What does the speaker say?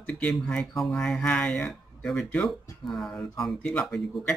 Kim 2022 á, trở về trước, phần thiết lập và dụng cụ cắt.